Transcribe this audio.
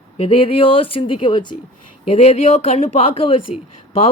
எதை எதையோ சிந்திக்க வச்சு, எதை எதையோ கண்ணு பார்க்க வச்சு, பாவ.